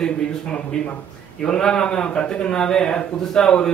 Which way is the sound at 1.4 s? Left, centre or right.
Centre.